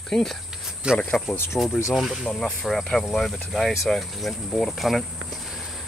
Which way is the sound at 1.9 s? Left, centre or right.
Centre.